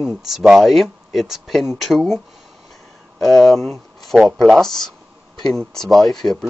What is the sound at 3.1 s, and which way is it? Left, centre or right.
Speech, centre.